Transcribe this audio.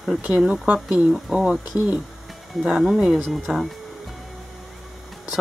Porque no copinho ou aqui, dá no mesmo, tá?